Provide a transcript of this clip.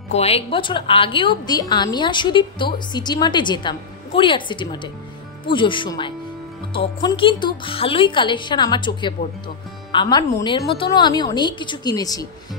কয়েক বছর আগে অবধি আমি আর সুদীপ্ত সিটি মার্টে যেতাম, গড়িয়াহাট সিটি মার্টে পুজোর সময়। তখন কিন্তু ভালোই কালেকশন আমার চোখে পড়তো, আমার মনের মতনও আমি অনেক কিছু কিনেছি।